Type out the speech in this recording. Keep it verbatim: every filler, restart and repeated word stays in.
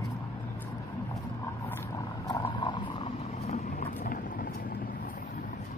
(no speech)